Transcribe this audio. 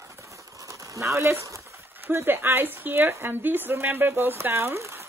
Now let's put the ice here, and this, remember, goes down.